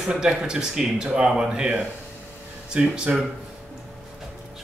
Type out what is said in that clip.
Different decorative scheme to our one here. So.